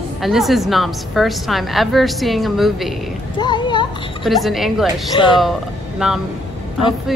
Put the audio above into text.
And this is Nam's first time ever seeing a movie. Yeah. But it's in English, so Nam, hopefully.